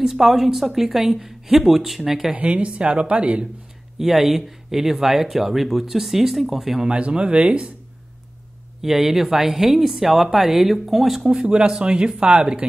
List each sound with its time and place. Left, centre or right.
0.0 s speech: centre
2.5 s speech: right
4.0 s speech: centre
6.9 s speech: right
8.8 s speech: centre
11.2 s speech: right